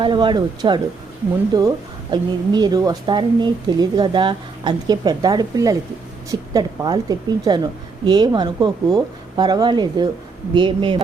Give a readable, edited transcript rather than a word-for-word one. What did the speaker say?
వాడు వచ్చాడు. ముందు మీరు వస్తారని తెలియదు కదా, అందుకే పెద్దాడి పిల్లలకి చిక్కటి పాలు తెప్పించాను. ఏమనుకోకు, పర్వాలేదు. మేము.